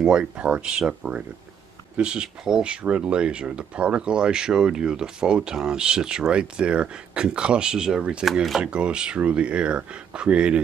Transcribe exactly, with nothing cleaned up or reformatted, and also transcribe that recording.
White parts separated. This is pulsed red laser. The particle I showed you, the photon, sits right there, concusses everything as it goes through the air, creating